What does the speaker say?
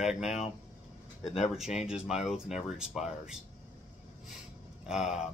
Now. It never changes. My oath never expires.